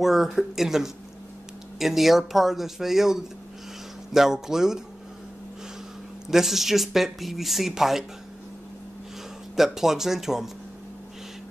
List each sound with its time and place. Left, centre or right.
0.0 s speech: centre
6.3 s speech: centre
9.6 s speech: centre